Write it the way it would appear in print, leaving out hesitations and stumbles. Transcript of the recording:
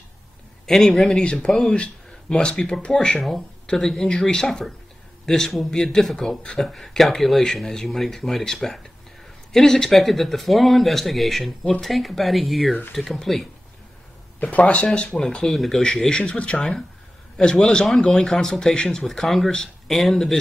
Any remedies imposed must be proportional to the injury suffered. This will be a difficult calculation, as you might expect. It is expected that the formal investigation will take about a year to complete. The process will include negotiations with China, as well as ongoing consultations with Congress and the business.